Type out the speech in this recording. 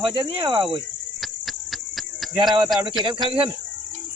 હોજે નહીં આવે હોય. જ્યારે આવે તો આપણે કેક જ ખાવી છે ને.